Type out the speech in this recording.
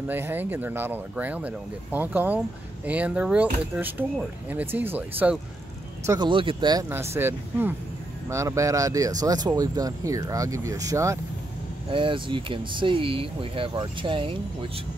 And they hang and they're not on the ground. They don't get funk on them, and they're stored, and it's easily. So took a look at that and I said, not a bad idea. So that's what we've done here. I'll give you a shot. As you can see, we have our chain, which